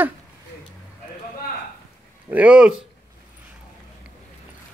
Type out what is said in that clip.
Adiós.